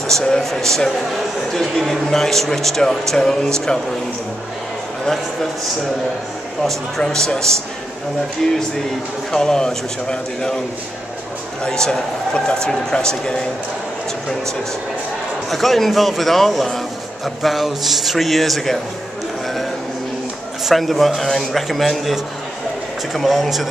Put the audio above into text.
The surface, so it does give you nice, rich, dark tones, carborundum, and that's part of the process. And I've used the collage, which I've added on later. I've put that through the press again to print it. I got involved with ArtLab about 3 years ago. A friend of mine recommended to come along to